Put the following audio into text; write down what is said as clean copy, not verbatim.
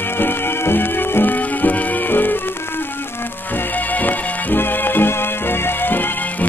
(no speech)